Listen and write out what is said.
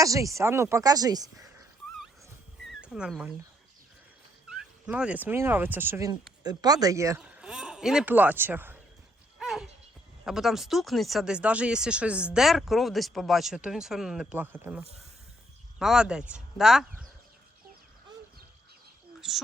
Покажись, а ну покажись. Та нормально. Молодець, мені подобається, що він падає і не плаче. Або там стукнеться десь, навіть якщо щось здер, кров десь побачив, то він все одно не плакатиме. Молодець, да?